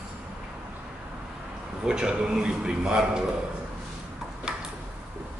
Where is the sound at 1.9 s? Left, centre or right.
Centre.